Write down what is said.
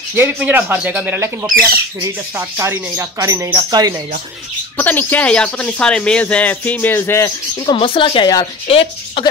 ये भी पिंजरा भर देगा मेरा, लेकिन वो pair breed start कर ही नहीं रहा, कर ही नहीं रहा, कर ही नहीं रहा। पता नहीं क्या है यार, पता नहीं सारे मेल्स हैं फीमेल्स हैं, इनको मसला क्या है यार। एक अगर।